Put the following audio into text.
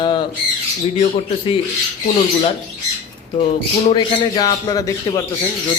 Video করতেছি কুনুরগুলার। তো কুনুর এখানে যা আপনারা দেখতে পারতেছেন, যদি